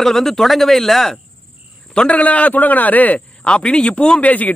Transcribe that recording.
வந்து தொடங்கவே இல்லை, தொண்டர்களாக தொடங்கினாரு அப்படின்னு இப்பவும் பேசிக்கிட்டு.